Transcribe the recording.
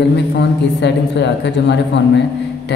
Realme phone की settings पर जाकर जो हमारे फ़ोन में।